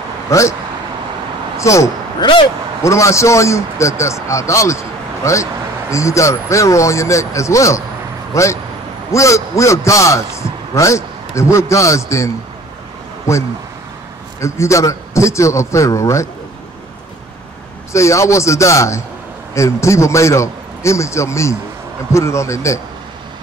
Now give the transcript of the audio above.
Right? So, what am I showing you? That's idolatry, right? And you got a Pharaoh on your neck as well, right? We're gods, right? If we're gods, then if you got a picture of Pharaoh, right? Say I was to die and people made an image of me and put it on their neck.